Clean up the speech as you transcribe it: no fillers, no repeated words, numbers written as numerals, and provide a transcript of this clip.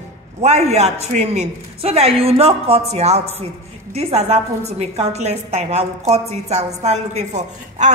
While you are trimming, so that you will not cut your outfit. This has happened to me countless times. I will cut it, I will start looking for,